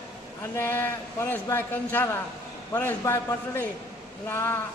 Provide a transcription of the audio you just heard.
અને પરેશભાઈ કંસારા, પરેશભાઈ પટડીના.